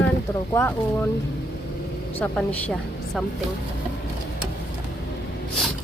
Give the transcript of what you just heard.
Turong kwaon. Usa pa ni siya something.